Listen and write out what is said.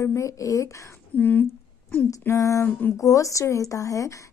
में एक गोस्ट रहता है।